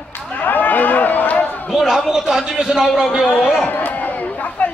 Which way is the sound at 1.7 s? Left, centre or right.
Centre.